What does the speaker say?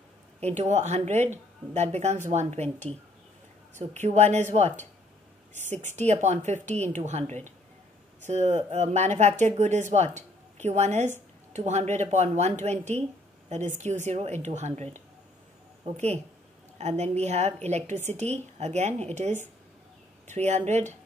into 100, that becomes 120. So Q1 is what? 60 upon 50 into 100. So manufactured good is what? Q1 is 200 upon 120, that is Q0 into 100. Okay, and then we have electricity, again it is 300.